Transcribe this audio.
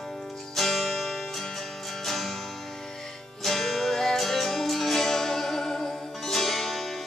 You have the music.